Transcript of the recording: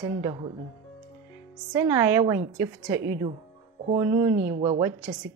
34. Suna yawan ƙifta ido ko nuni wa wacce.